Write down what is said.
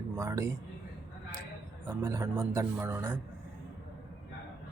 ಮಾಡಿ ಆಮೇಲೆ ಹನುಮಂತ ದಂಡ ಮಾಡೋಣ.